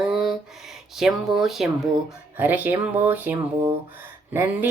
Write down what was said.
Shambho Shambho Hara Shambho Shambho Nandi.